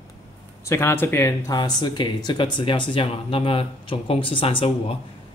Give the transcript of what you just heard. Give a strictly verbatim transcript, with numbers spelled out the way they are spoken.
所以看到这边，它是给这个资料是这样啊，那么总共是三十五哦。